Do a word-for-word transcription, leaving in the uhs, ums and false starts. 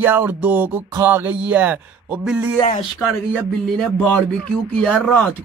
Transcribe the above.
है और दो को खा गई है। वो बिल्ली ऐश कर गई है, बिल्ली ने बारबेक्यू किया रात।